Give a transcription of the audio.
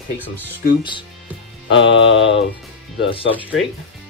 Take some scoops of the substrate.